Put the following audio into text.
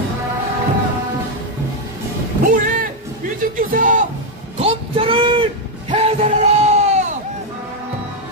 모해 위증교사 검찰을 해산하라!